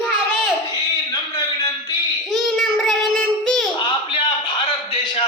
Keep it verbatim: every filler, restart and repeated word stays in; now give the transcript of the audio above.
घ्यावेत. ही नम्र विनंती. ही नम्र विनंती. आपल्या भारत देशात.